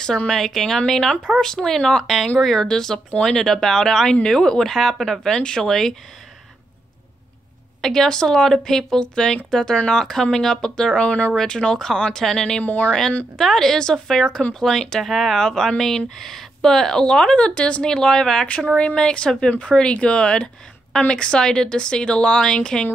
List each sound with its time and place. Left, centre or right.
0.3 s speech: centre
7.8 s speech: centre
9.0 s a woman's voice: left
11.0 s speech: left
11.3 s speech: centre
12.6 s speech: left
13.4 s speech: centre
15.0 s speech: centre
15.3 s speech: centre
17.4 s speech: left
17.8 s speech: centre
18.7 s a woman's voice: left